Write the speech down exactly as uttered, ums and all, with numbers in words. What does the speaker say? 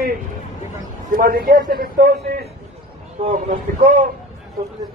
Σημαντικές επιπτώσεις στο γνωστικό, στο συναισθηματικό.